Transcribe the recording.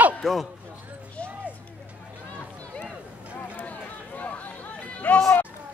Go.